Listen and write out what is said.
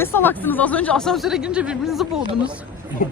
Ne salaksınız, az önce asansöre girince birbirinizi boğdunuz.